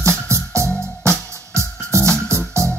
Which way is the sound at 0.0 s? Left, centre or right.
Right.